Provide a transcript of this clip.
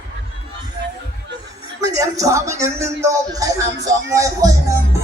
มันยังสองมันยังหนึ่งโตไข่หำสองร้อยค่อยหนึ่ง